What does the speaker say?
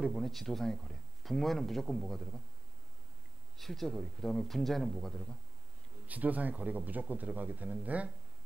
거리분의 지도상의 거리. 분모에는 무조건 뭐가 들어가? 실제 거리. 그 다음에 분자에는 뭐가 들어가? 지도상의 거리가 무조건 들어가게 되는데.